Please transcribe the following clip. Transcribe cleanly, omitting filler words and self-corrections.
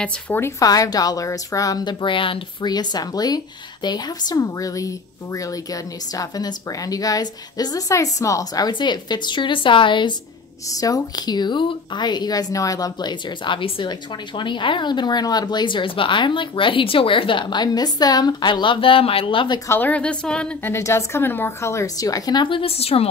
It's $45 from the brand Free Assembly. They have some really, really good new stuff in this brand, you guys. This is a size small, so I would say it fits true to size. So cute. You guys know I love blazers. Obviously, like 2020, I haven't really been wearing a lot of blazers, but I'm like ready to wear them. I miss them. I love them. I love the color of this one. And it does come in more colors too. I cannot believe this is from